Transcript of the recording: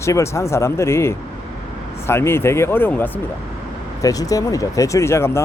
집을 산 사람들이 삶이 되게 어려운 것 같습니다. 대출 때문이죠. 대출 이자 감당.